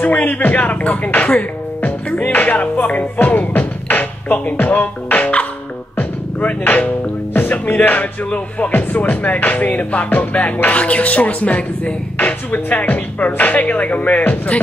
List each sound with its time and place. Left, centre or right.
0.0 s speech: left
2.3 s music: left
8.3 s speech: left
9.4 s music: left